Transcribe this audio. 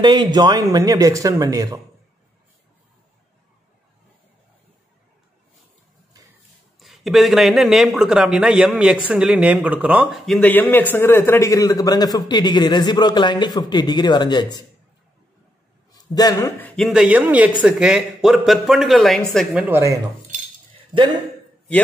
ரெண்டையும் ஜாயின் பண்ணி அப்படி எக்ஸ்டெண்ட் பண்ணிடுறோம். இப்போ இதுக்கு நான் என்ன நேம் கொடுக்குறேன் அப்படின்னா MX சொல்லி நேம் கொடுக்குறோம். இந்த MXங்கிறது எத்தனை டிகிரியில் இருக்கு பாருங்க, 50 degree, reciprocal angle 50 degree வரைஞ்சாச்சு. தென் இந்த MXக்கு ஒரு perpendicular line segment வரையணும். தென்